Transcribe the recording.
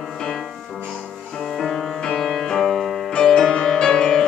(no speech)